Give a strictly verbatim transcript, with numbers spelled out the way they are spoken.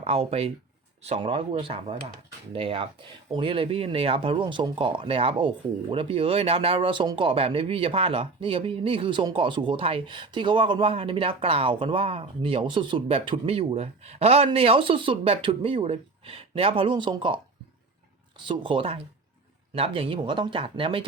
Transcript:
เอาไป สองร้อยคู่ละสามร้อยบาทนะครับองค์นี้เลยพี่นะครับพระร่วงทรงเกาะนะครับโอ้โหนะพี่เอ้ยนะครับนะเราทรงเกาะแบบนี้พี่จะพลาดเหรอนี่ครับพี่นี่คือทรงเกาะสุโขทัยที่เขาว่ากันว่าในพี่นะกล่าวกันว่าเหนียวสุดๆ แบบฉุดไม่อยู่เลยเออเหนียวสุดๆ แบบฉุดไม่อยู่เลย นะครับพระร่วงทรงเกาะ สุโขทัย นับอย่างนี้ผมก็ต้องจัดนะไม่